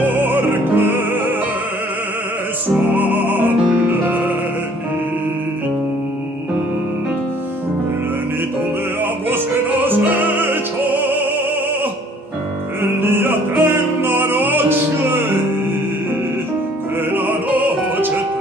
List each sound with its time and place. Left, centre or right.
0.0 s music: right
2.9 s music: right
9.3 s music: right
12.8 s music: right
17.1 s music: right